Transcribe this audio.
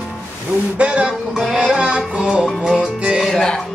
Rumbera, rumbera, cocotera.